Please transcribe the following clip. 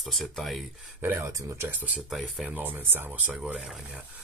Relativno često se taj fenomen samosagorevanja.